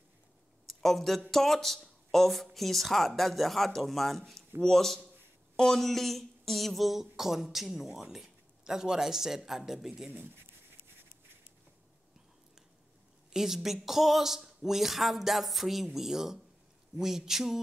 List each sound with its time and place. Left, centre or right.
0.7 s speech: centre
10.1 s speech: right
13.3 s speech: centre
16.9 s a sound: centre